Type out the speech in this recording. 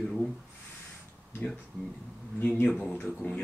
Нет, не было такого.